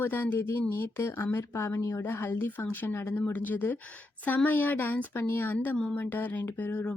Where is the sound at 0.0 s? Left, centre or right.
Left.